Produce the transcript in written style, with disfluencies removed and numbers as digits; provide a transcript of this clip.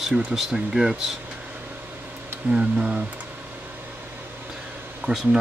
See what this thing gets. And of course I'm not.